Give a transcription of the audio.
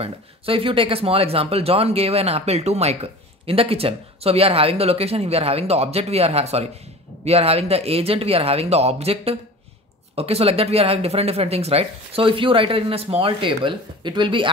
So if you take a small example, John gave an apple to Mike in the kitchen. So we are having the location, we are having the object, we are having the agent, we are having the object. Okay, so like that we are having different, different things, right? So if you write it in a small table, it will be